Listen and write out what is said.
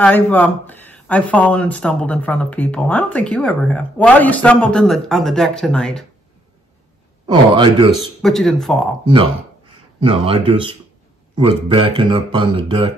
I've fallen and stumbled in front of people. I don't think you ever have. Well, you stumbled on the deck tonight. Oh, I just... But you didn't fall. No. No, I just was backing up on the deck.